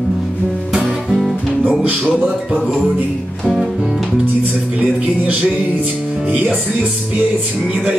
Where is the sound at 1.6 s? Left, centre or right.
Right.